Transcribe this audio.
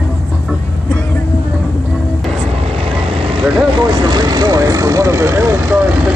They're now going to rejoin for one of their Aerostar.